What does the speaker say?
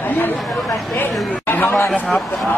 มากๆนะครับ